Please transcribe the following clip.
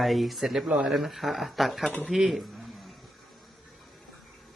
เสร็จเรียบร้อยแล้วนะคะอ่ะตักค่ะคุณพี่